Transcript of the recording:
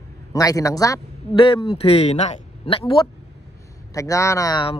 Ngày thì nắng rát, đêm thì lại lạnh buốt. Thành ra là.